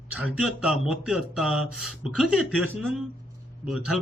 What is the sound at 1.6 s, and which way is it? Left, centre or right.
Speech, left.